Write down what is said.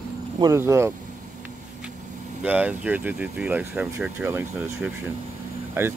What is up, guys? Jerry333, like, subscribe, share, check out links in the description. I just